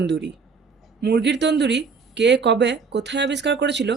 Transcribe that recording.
তন্দুরি। মুরগির তন্দুরি কে কবে কোথায় আবিষ্কার করেছিল?